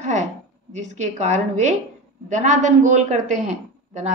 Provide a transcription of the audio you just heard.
है, जिसके कारण वे दनादन गोल करते हैं।